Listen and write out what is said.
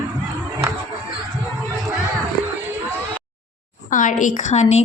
আর এখানে।